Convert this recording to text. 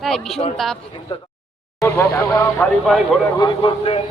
তাই ভীষণ তাপ। ভক্তগণ খালি পায়ে ঘোরাঘুরি করছে।